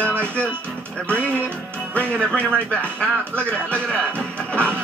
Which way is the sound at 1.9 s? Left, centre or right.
Left.